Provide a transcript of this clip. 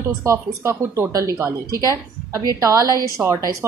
तो उसको आप उसका खुद टोटल निकालें, ठीक है। अब ये टाल है, ये शॉर्ट है, इसको।